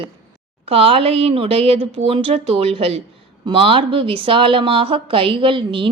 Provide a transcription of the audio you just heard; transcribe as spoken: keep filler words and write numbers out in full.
காளையினுடையது போன்ற தோள்கள். மார்பு விசாலமாகக் கைகள்.